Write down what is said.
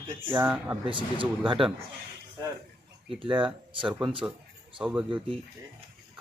या अभ्यासिकेचं उद्घाटन इथल्या सरपंच सौभाग्यवती.